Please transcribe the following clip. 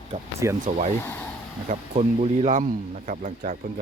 กับเซียนไสว นะครับ คนบุรีรัมย์นะครับ หลังจากเพิ่น